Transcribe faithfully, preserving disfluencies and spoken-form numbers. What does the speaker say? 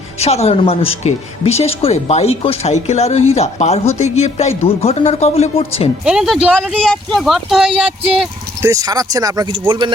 সাধারণ মানুষকে। বিশেষ করে বাইক ও সাইকেল আরোহীরা পার হতে গিয়ে প্রায় দুর্ঘটনার কবলে পড়ছেন। এখানে তো জল উঠে যাচ্ছে, গর্ত হয়ে যাচ্ছে। তো এ সারাচ্ছে না, আপনারা কিছু বলবেন না?